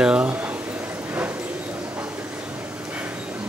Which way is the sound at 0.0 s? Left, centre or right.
Centre.